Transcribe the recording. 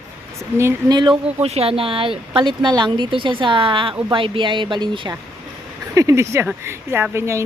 Niloko ko siya na palit na lang dito siya sa Ubay, Biyahe, Valencia. Hindi siya, sabi niya.